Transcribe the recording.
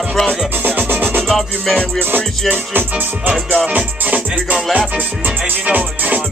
Brother, we love you, man. We appreciate you. And we're going to laugh with you. And you know what?